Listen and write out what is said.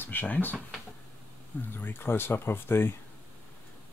Machines. There's a wee close-up of the